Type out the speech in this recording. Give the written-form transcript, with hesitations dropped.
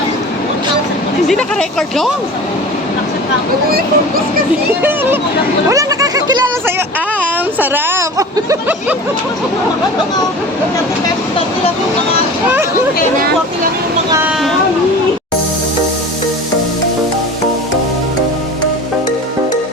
Hindi naka-record long. Wala nakakakilala sa'yo. Ah, ang sarap. 30 pesos, 30 lang yung mga 40 lang yung mga.